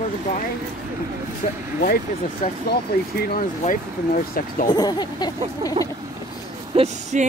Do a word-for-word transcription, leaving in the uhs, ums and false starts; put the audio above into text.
The guy, wife is a sex doll, but he cheated on his wife with another sex doll. The shame.